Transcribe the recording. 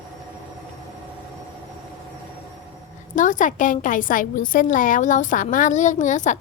นอกจากแกงไก่ใส่วุ้นเส้นแล้ว เราสามารถเลือกเนื้อสัตว์